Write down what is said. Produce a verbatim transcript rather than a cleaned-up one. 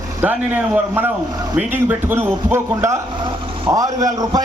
దాన్ని నేను మనం మీటింగ్ పెట్టుకుని ఒప్పుకోకుండా ఆరు వేల రూపాయలు.